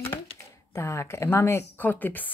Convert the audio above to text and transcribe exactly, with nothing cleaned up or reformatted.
Tak, mamy koty, psy.